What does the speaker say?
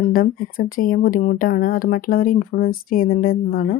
ബന്ധം അക്സെപ്റ്റ് ചെയ്യാൻ ബുദ്ധിമുട്ടാണ്, അത് മറ്റുള്ളവരെ ഇൻഫ്ലുവൻസ് ചെയ്യുന്നുണ്ട് എന്നതാണ്.